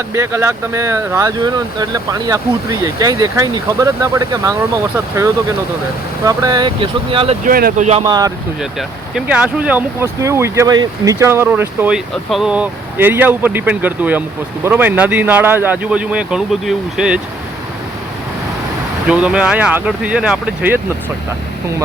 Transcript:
2 કલાક તમે રાહ જોઈ લો ને તો એટલે પાણી આખું ઉતરી જાય, ક્યાંય દેખાય નહીં, ખબર જ ના પડે કે માંગરોળમાં વરસાદ થયો હતો કે નહોતો થયો. પણ આપણે કેશોદની હાલત જોઈએ ને તો જો આમાં આ રીતનું છે અત્યારે. કેમ કે આ શું છે, અમુક વસ્તુ એવું હોય કે ભાઈ નીચાણવાળો રસ્તો હોય અથવા તો એરિયા ઉપર ડિપેન્ડ કરતું હોય અમુક વસ્તુ, બરોબર? નદી નાળા આજુબાજુમાં ઘણું બધું એવું છે જ. જો તમે અહીંયા આગળથી છે ને આપણે જઈ જ નથી શકતા ટૂંકમાં.